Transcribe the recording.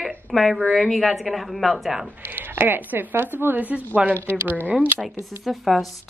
My room, you guys are gonna have a meltdown. Okay, so first of all, this is one of the rooms. Like, this is the first